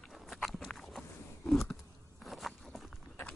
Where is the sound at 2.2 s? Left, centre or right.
Centre.